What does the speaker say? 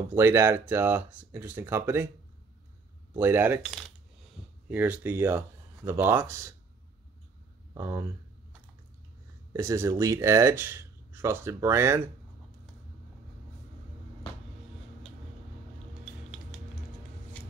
Bladaddict, interesting company. Bladaddict. Here's the box. This is Elite Edge, trusted brand.